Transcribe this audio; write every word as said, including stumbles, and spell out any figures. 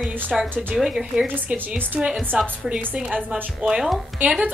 You start to do it, your hair just gets used to it and stops producing as much oil. And it's